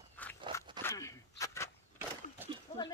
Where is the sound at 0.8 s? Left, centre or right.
Centre.